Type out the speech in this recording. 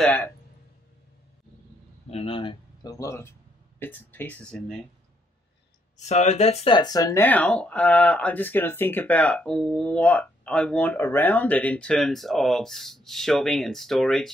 That, I don't know, got a lot of bits and pieces in there. So that's that. So now I'm just going to think about what I want around it in terms of shelving and storage.